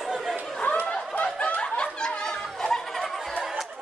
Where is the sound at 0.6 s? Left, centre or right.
Left.